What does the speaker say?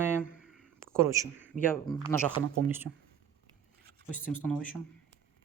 Коротше, я нажахана повністю ось цим становищем.